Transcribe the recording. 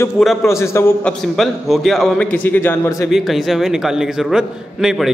जो पूरा प्रोसेस था वो अब सिंपल हो गया। अब हमें किसी के जानवर से भी कहीं से हमें निकालने की ज़रूरत नहीं पड़ेगी।